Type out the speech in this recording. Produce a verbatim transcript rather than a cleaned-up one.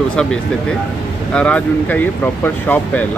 डोसा बेचते थे और आज उनका ये प्रॉपर शॉप है।